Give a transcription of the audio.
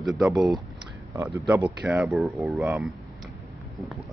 The double cab or.